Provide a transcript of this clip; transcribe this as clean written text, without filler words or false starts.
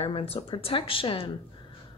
Environmental protection.